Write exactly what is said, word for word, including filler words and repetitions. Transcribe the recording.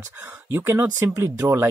You cannot simply draw like.